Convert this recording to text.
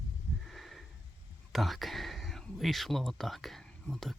Так, вийшло отак. Отак.